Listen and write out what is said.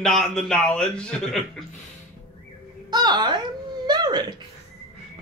Not in the knowledge. I'm Merrick.